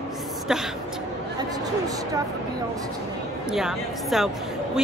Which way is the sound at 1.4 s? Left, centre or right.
Centre.